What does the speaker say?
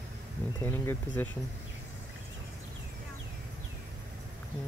Maintaining good position.